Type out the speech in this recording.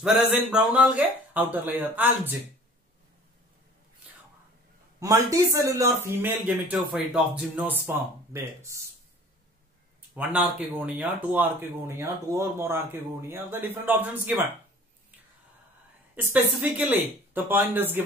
Whereas in brown algae, outer layer algae. Multicellular female gametophyte of gymnosperm bears one archegonia, two archegonia, two or more archegonia, the different options given. Specifically, the point is given.